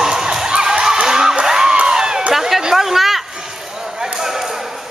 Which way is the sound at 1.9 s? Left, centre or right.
Right.